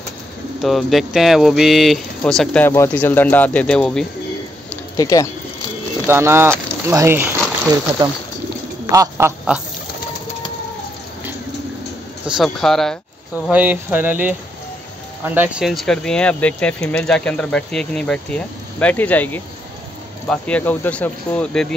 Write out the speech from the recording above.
तो देखते हैं, वो भी हो सकता है बहुत ही जल्द अंडा दे दे वो भी, ठीक है। तो दाना भाई फिर ख़त्म, आ आ आ तो सब खा रहा है। तो भाई फाइनली अंडा एक्सचेंज कर दिए हैं। अब देखते हैं फीमेल जाके अंदर बैठती है कि नहीं बैठती है, बैठ ही जाएगी। बाकी कबूतर सबको दे दिए।